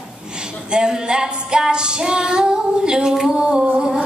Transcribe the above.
Them that's got shall lose.